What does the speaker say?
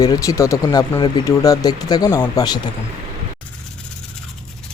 বেরোচ্ছি। ততক্ষণ আপনারা ভিডিওটা দেখতে থাকুন, আমার পাশে থাকুন।